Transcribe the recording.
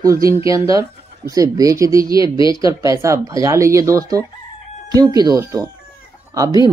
कुछ दिन के अंदर उसे बेच दीजिए, बेचकर पैसा भजा लीजिए दोस्तों, क्योंकि दोस्तों अभी।